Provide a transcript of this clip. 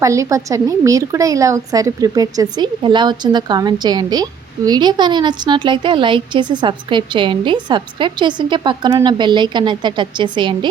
పల్లి పచ్చడిని మీరు కూడా ఇలా ఒకసారి ప్రిపేర్ చేసి ఎలా వచ్చిందో కామెంట్ చేయండి. వీడియో కానీ నచ్చినట్లయితే లైక్ చేసి సబ్స్క్రైబ్ చేయండి. సబ్స్క్రైబ్ చేసింటే పక్కనున్న బెల్ ఐకాన్ అయితే టచ్ చేసేయండి.